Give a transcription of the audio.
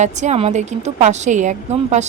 যাচ্ছে, আমাদের কিন্তু পাশেই, একদম পাশে।